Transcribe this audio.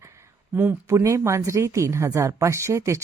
पुणे मांजरी 3500 ते.